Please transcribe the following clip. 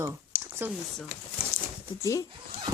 특성이 있어. 그치?